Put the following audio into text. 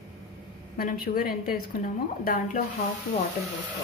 మనం షుగర్ ఎంత వేసుకున్నామో దాంట్లో హాఫ్ వాటర్ పోసుకోవాలి.